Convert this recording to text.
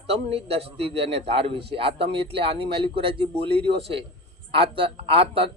આતમની દ્રષ્ટિ એને ધારવી છે. આતમ એટલે આની માલિકોરા જે બોલી રહ્યો છે, આ.